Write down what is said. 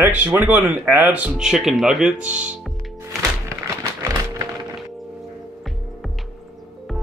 Next, you want to go ahead and add some chicken nuggets.